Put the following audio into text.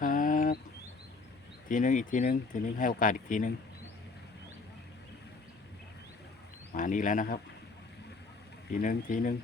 ครับ ทีนึงอีกทีนึงทีนี้ให้โอกาสอีกทีนึง มานี่แล้วนะครับ ทีนึงทีนึง